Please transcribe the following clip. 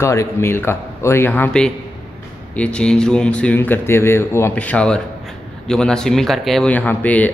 का और एक मेल का। और यहाँ पे ये change room, swimming करते हुए वहाँ पे शावर, जो बंदा स्विमिंग करके आए वो यहाँ पे।